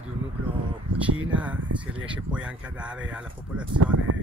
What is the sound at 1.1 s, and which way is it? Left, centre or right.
Speech, right.